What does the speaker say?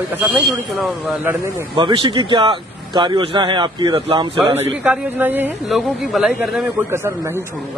कोई कसर नहीं छोड़ी चुनाव लड़ने में। भविष्य की क्या कार्य योजना है आपकी रतलाम से? भविष्य की कार्य योजना ये है, लोगों की भलाई करने में कोई कसर नहीं छोड़ूंगा।